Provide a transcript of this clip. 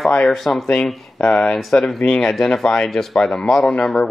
or something, instead of being identified just by the model number,